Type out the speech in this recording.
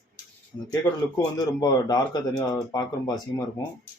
அந்த கேக்கோட லுக்கு வந்து ரொம்ப டார்க்காக தெரியும், அது பார்க்க ரொம்ப அசிங்கமாக இருக்கும்.